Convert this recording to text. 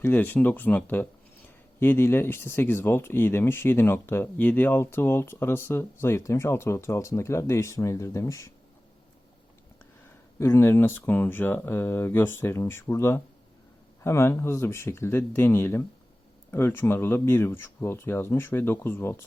Piller için 9.7 ile işte 8 volt iyi demiş. 7.76 volt arası zayıf demiş. 6 volt altındakiler değiştirmelidir demiş. Ürünlerin nasıl konulacağı gösterilmiş burada. Hemen hızlı bir şekilde deneyelim. Ölçüm aralığı 1.5 volt yazmış ve 9 volt.